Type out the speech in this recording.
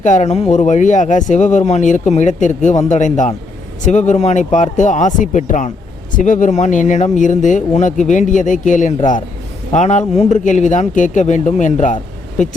பிச்சைக்காரனும் ஒரு வழியாக சிவபெருமான் இருக்கும் இடத்திற்கு வந்தடைந்தான். சிவபெருமானை பார்த்து ஆசி பெற்றான். சிவபெருமான் என்னிடம் இருந்து உனக்கு வேண்டியதை கேள் என்றார். ஆனால் 3 கேள்விதான் கேட்க வேண்டும் என்றார்.